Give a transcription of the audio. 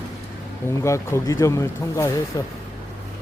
온갖 거기점을 통과해서.